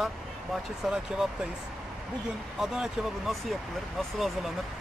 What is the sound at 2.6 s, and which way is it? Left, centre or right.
Speech, centre.